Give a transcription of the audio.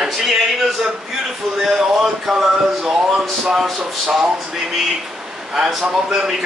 Actually, animals are beautiful. They are all colors, all sorts of sounds they make, and some of them you